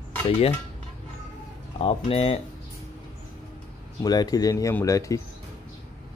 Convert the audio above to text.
सही है। आपने मुलैठी लेनी है, मुलैठी।